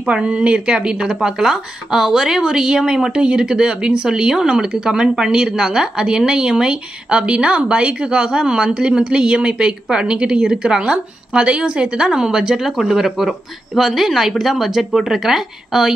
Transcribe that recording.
பண்ணியிருக்கேன் அப்படின்றத பார்க்கலாம். ஒரே ஒரு இஎம்ஐ மட்டும் இருக்குது அப்படின்னு சொல்லியும் நம்மளுக்கு கமெண்ட் பண்ணியிருந்தாங்க. அது என்ன இஎம்ஐ அப்படின்னா, பைக்குக்காக monthly monthly EMI pay பண்ணிக்கிட்டு இருக்கிறாங்க. அதையும் சேர்த்து தான் நம்ம பட்ஜெட்டில் கொண்டு வர போகிறோம். இப்போ வந்து நான் இப்படி தான் பட்ஜெட் போட்டிருக்கிறேன்.